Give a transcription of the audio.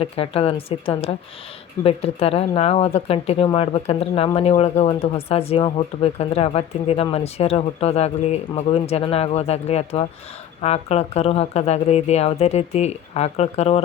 ಕೆಟ್ಟದ್ದು ಅನಿಸಿತ್ತು ಅಂದ್ರೆ ಬಿಟ್ಟಿರ್ತಾರೆ. ನಾವು ಅದು ಕಂಟಿನ್ಯೂ ಮಾಡ್ಬೇಕಂದ್ರೆ ನಮ್ಮ ಮನೆ ಒಳಗೆ ಒಂದು ಹೊಸ ಜೀವ ಹುಟ್ಟಬೇಕಂದ್ರೆ ಅವತ್ತಿನ ದಿನ ಮನುಷ್ಯರು ಹುಟ್ಟೋದಾಗಲಿ, ಮಗುವಿನ ಜನನ ಆಗೋದಾಗಲಿ, ಅಥವಾ ಆಕಳ ಕರು ಹಾಕೋದಾಗಲಿ, ಇದು ಯಾವುದೇ ರೀತಿ ಆಕಳ ಕರು.